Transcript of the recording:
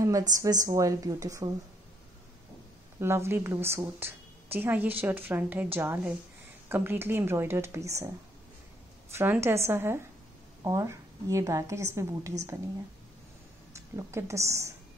Ahmed Swiss voile beautiful lovely blue suit. जी हाँ, ये shirt front है, जाल है, completely embroidered piece है। फ्रंट ऐसा है और ये बैक है जिसमें बूटीज बनी है। Look at this.